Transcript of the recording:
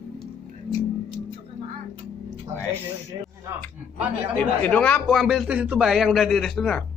Itu ngapo ambil itu situ bae yang udah diiris tu nah.